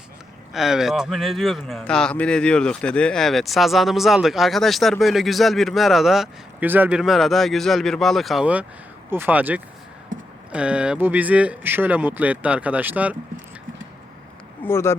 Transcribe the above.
Evet. Tahmin ediyordum yani. Tahmin ediyorduk dedi. Evet, sazanımızı aldık. Arkadaşlar böyle güzel bir merada, güzel bir merada, güzel bir balık avı. Ufacık. Bu bizi şöyle mutlu etti arkadaşlar. Burada.